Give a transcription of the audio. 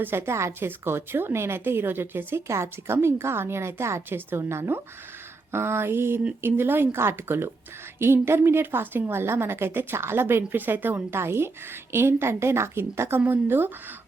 అయితే యాడ్ చేసుకోవచ్చు. నేనైతే ఈరోజు వచ్చేసి క్యాప్సికమ్ ఇంకా ఆనియన్ అయితే యాడ్ చేస్తూ ఉన్నాను. ఇందులో ఇంకా అటుకులు. ఈ ఇంటర్మీడియట్ ఫాస్టింగ్ వల్ల మనకైతే చాలా బెనిఫిట్స్ అయితే ఉంటాయి. ఏంటంటే నాకు ఇంతకుముందు